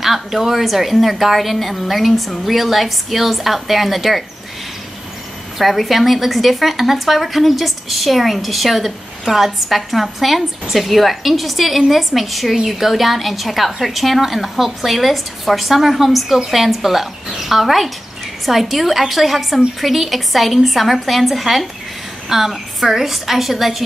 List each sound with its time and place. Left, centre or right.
0.0 s a woman's voice: centre
5.6 s a woman's voice: centre